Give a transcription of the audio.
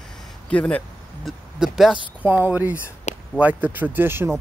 Giving it the best qualities like the traditional